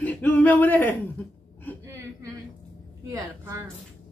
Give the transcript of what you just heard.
You remember that? Mm-hmm. He had a perm.